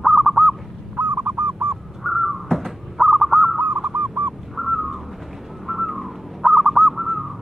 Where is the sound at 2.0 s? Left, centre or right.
Centre.